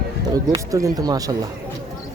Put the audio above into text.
তবে গোস্ত কিন্তু মাশাল্লাহ।